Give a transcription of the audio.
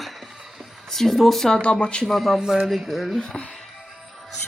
Siz de o sırada maçın adamlarını görün.